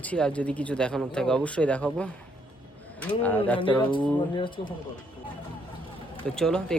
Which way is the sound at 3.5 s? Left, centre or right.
Centre.